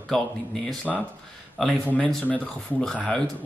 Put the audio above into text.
Kalk niet neerslaat. Alleen voor mensen met een gevoelige huid.